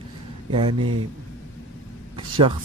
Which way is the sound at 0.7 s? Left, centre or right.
Right.